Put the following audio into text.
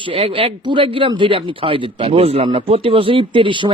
এক পুরা গ্রাম ধরে আপনি খাওয়াই দিতে পারবেন। বুঝলাম না, প্রতি বছর ইফতারির সময়।